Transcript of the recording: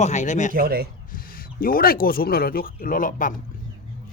บ่ให้เลยแม่ อยู่แถวใด อยู่ในโกสุมเราอยู่เลาะๆปั๊ม